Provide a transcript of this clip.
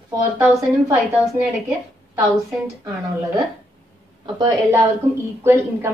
4,000-ഉം 5,000-ഉം ഇടയ്ക്ക് 1,000 ആണുള്ളത്. അപ്പോൾ എല്ലാവർക്കും ഈക്വൽ ഇൻകം.